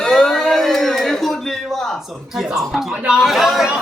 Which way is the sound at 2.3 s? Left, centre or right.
Centre.